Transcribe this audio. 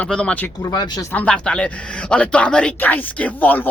Na pewno macie kurwa lepsze standardy, ale to amerykańskie Volvo.